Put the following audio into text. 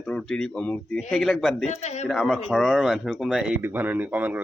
তোৰ তিৰিক অমুক তিৰিক সেইবিলাক বাদ দি, কিন্তু আমাৰ ঘৰৰ মানুহ কোনোবা এইক দেখবা নোৱাৰি কমেণ্ট কৰক।